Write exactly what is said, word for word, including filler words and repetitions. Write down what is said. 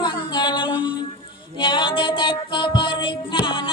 మంగళం. వేదతత్వ పరిజ్ఞాన.